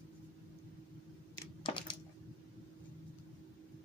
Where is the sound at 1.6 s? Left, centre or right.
Centre.